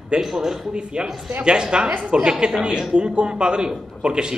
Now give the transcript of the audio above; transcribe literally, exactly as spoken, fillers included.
Del Poder Judicial. Ya está, porque es que tenéis un compadreo. Porque si